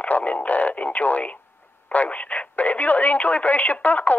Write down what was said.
From in the Enjoy brochure. But have you got the Enjoy brochure book or